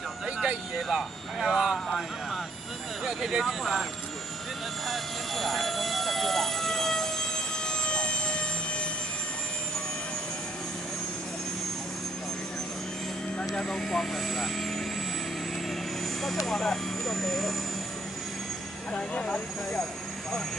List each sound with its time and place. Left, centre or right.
0.7 s speech: centre
3.1 s speech: centre
4.8 s vehicle: centre; by 8.8 s left
13.4 s speech: centre
16.2 s speech: centre
18.9 s speech: left
19.3 s speech: centre